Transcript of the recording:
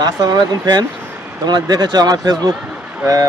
আসসালামু আলাইকুম ফ্রেন্ড, তোমরা দেখেছো আমার ফেসবুক।